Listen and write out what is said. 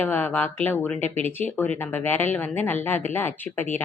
வாக்கில் உருண்டை பிடிச்சி ஒரு நம்ம விரல் வந்து நல்லா அதில் அச்சு பதிகிற.